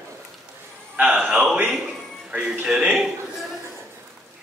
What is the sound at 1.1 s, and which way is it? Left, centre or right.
Speech, centre.